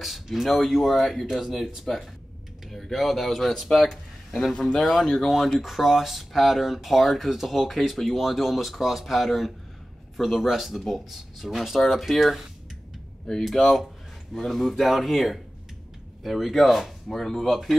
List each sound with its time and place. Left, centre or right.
0.0 s speech: centre
5.6 s speech: centre
13.4 s speech: centre